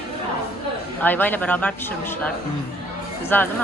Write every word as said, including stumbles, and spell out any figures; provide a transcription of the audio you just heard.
Ayvayla beraber pişirmişler. Güzel değil mi?